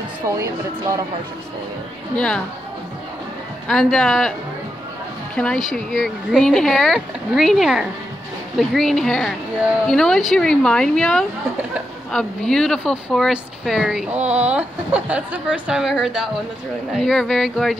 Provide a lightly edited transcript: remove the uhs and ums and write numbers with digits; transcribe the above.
Exfoliant, but it's not a harsh exfoliant. Yeah. And can I shoot your green hair? Green hair. The green hair. Yeah. You know what you remind me of? A beautiful forest fairy. Aw, that's the first time I heard that one. That's really nice. You're very gorgeous.